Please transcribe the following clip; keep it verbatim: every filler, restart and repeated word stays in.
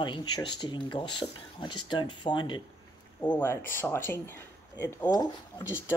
Interested in gossip. I just don't find it all that exciting at all. I just don't.